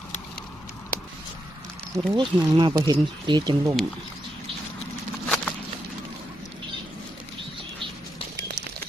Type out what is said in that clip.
โอ้ย ย่างมาบ่เห็น ดีจนล้ม